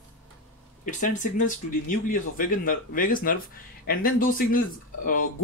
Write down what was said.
It sends signals to the nucleus of vagus nerve, and then those signals go